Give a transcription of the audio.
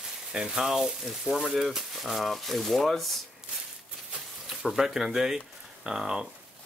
And how informative it was for back in the day.